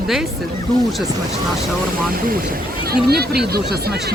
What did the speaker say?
Одесі дуже смачна шаурма, дуже. І в Дніпрі дуже смачна.